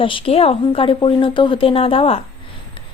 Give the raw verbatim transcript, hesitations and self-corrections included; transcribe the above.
বিশ্বাসকে অহংকারে পরিণত হতে না দেওয়া।